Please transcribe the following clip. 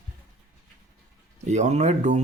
এই অন্বয়ের ডোম।